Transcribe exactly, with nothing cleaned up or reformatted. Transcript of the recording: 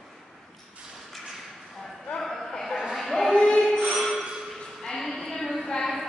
Okay, I want you I need you to move back.